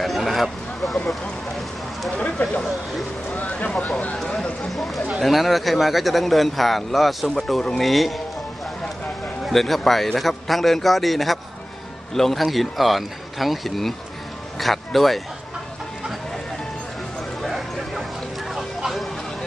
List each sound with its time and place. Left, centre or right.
0.0 s vehicle: centre
0.9 s speech: centre
2.1 s a sound: left
4.6 s speech: centre
9.5 s speech: centre
17.4 s bow-wow: centre
18.5 s vehicle: centre